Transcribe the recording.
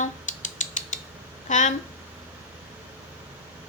Come.